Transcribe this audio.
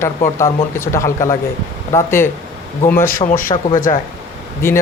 পর তার মন কিছুটা হালকা লাগে, রাতে ঘুমের সমস্যা কমে যায়, দিনের।